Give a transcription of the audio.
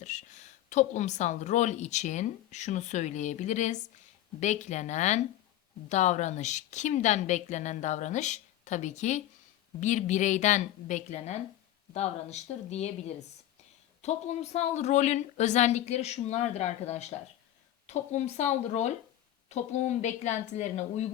Toplumsal rol için şunu söyleyebiliriz. Beklenen davranış. Kimden beklenen davranış? Tabii ki bir bireyden beklenen davranıştır diyebiliriz. Toplumsal rolün özellikleri şunlardır arkadaşlar. Toplumsal rol toplumun beklentilerine uygun.